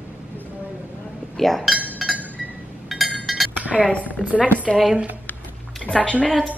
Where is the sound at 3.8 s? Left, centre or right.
Left.